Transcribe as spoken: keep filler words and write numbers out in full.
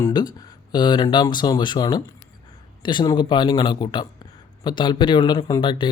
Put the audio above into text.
ഉണ്ട്. രണ്ടാം പ്രസവം പശുവാണ്. അത്യാവശ്യം നമുക്ക് പാലും കണക്കൂട്ടാം. അപ്പോൾ താല്പര്യമുള്ളവർ കോൺടാക്ട് ചെയ്യുക.